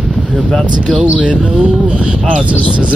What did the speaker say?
We're about to go where no artist has